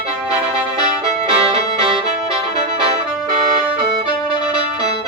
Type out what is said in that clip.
(no speech)